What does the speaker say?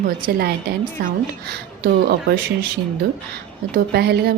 হচ্ছে light and sound, তো operation সিন্দুর। তো পেহেলগাম।